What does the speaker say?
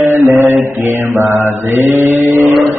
လည်း ကင်းပါစေ။